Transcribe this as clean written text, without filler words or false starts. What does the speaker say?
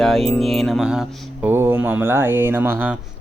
దాయిన్యే నమః. ఓం అమలాయై నమః.